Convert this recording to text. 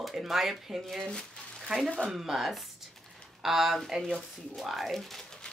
In my opinion, kind of a must, and you'll see why.